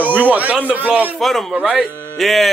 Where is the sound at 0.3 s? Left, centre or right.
Right.